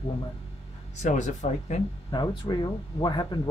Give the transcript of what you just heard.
Woman. So is it fake then? No, it's real. What happened